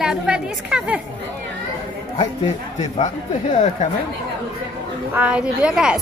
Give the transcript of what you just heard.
Har du valgt iskaffe? Nej, det er varmt det her, kan man? Ej, det virker.